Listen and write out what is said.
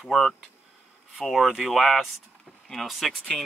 Worked for the last, 16